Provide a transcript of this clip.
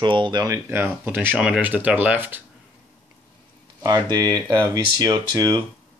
The only potentiometers that are left are the VCO2